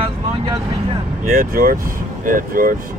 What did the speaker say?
As long as we can. Yeah, George. Yeah, George.